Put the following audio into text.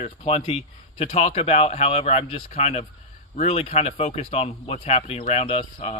There's plenty to talk about. However, I'm just kind of really kind of focused on what's happening around us.